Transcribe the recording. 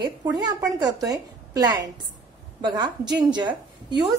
पुढे आपण करतोय प्लांट्स. बघा, जिंजर यूज.